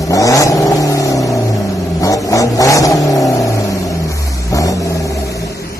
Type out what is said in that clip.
(no speech)